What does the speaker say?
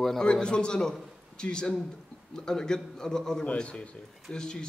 Oh wait, this one's ano, cheese and ano, get other ones. I see. There's cheese.